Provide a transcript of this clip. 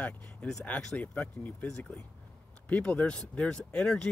And it's actually affecting you physically. People, there's energy.